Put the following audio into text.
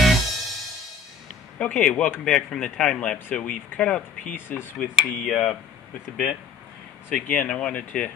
Okay, welcome back from the time lapse. So we've cut out the pieces with the bit. So again, I wanted to